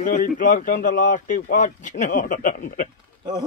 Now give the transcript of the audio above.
ಇಟ್ಲಾಗ್ತಂದ ಲಾಸ್ಟಿಗೆ ಪಾಚಿನ ಹೊಡೆದಂದ್ರೆ.